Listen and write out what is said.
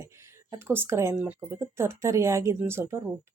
ಅದಕ್ಕೋಸ್ಕರ ಏನು ಮಾಡ್ಕೋಬೇಕು, ತರ್ತರಿಯಾಗಿ ಇದನ್ನು ಸ್ವಲ್ಪ.